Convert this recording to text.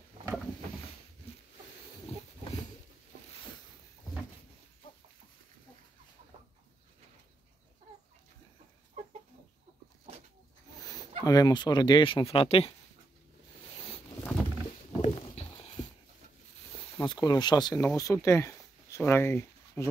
Avem o soră de ei și un frate. Masculul 6900, sora ei.